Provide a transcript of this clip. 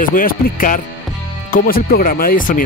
Les voy a explicar cómo es el programa de adiestramiento.